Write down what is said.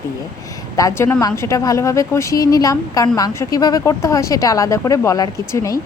দিয়ে। তার জন্য মাংসটা ভালোভাবে কষিয়ে নিলাম, কারণ মাংস কীভাবে করতে হয় সেটা আলাদা করে বলার কিছু নেই।